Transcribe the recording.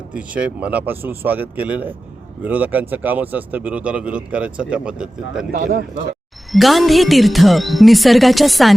अतिशय मनापासून स्वागत केलेलं आहे. विरोधकांचं कामच असतं विरोधाला विरोध करायचा, त्या पद्धतीने त्यांनी केलेलं आहे. गांधी तीर्थ, निसर्गाच्या.